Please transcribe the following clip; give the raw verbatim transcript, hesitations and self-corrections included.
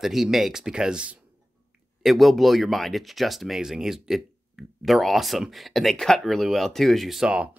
That he makes, because it will blow your mind. It's just amazing. He's it. They're awesome, and they cut really well too, as you saw.